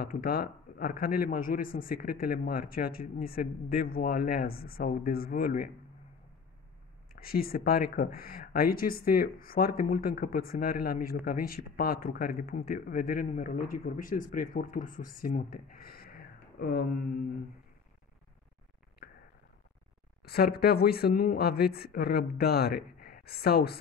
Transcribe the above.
Da? Arcanele majore sunt secretele mari, ceea ce ni se devoalează sau dezvăluie. Și se pare că aici este foarte multă încăpățânare la mijloc. Avem și 4 care, din punct de vedere numerologic, vorbește despre eforturi susținute. S-ar putea voi să nu aveți răbdare sau să